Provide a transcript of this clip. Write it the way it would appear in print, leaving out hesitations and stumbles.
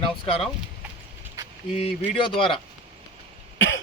నమస్కారం. ఈ వీడియో ద్వారా